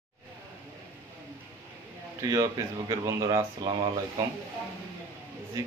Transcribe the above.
প্রিয় ফেসবুকের বন্ধুরা, আসসালামু আলাইকুম। জি।